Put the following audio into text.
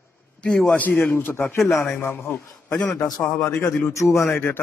အပြည့်အဝရှိတဲ့လူဆိုတာဖြစ်လာနိုင်မှာမဟုတ်။ဘာကြောင့်လဲဒါဆွာဟာဘာတွေကဒီလိုကြိုးပမ်းလိုက်တယ်။